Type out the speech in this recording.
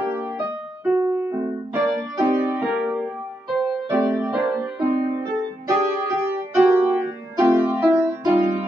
(no speech)